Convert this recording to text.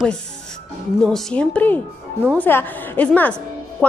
Pues no siempre, ¿no? O sea, es más,